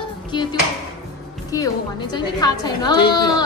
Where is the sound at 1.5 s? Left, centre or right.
Centre.